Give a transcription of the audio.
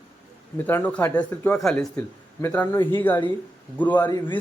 मित्रांनो, खाटे असतील किंवा खाली असतील. मित्रांनो, ही गाडी गुरुवारी 20.